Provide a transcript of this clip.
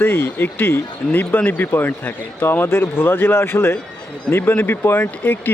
একটি নিব্বা নিব্বি পয়েন্ট থাকে। তো আমাদের ভোলা জেলা আসলে নিব্বা নিব্বি পয়েন্ট একটি।